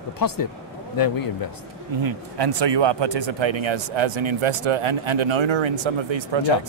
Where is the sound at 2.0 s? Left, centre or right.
Right.